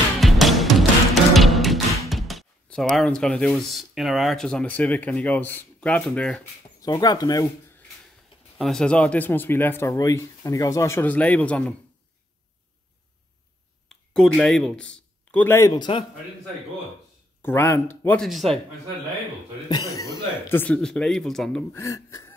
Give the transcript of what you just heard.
So Aaron's going to do his inner arches on the Civic, and he goes, grab them there. So I grabbed them out, and I says, oh, this must be left or right. And he goes, oh, sure, there's labels on them. Good labels. Good labels, huh? I didn't say good. Grand. What did you say? I said labels. I didn't say good labels. There's labels on them.